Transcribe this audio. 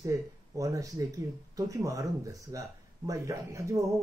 てお話しできる時もあるんですが、いろんな情報。